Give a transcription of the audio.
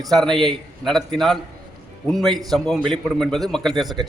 விசாரணையை நடத்தினால் உண்மை சம்பவம் வெளிப்படும் என்பது மக்கள் தேச கட்சி.